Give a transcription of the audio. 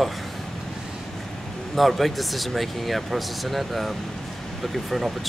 Not a big decision-making process in it. Looking for an opportunity.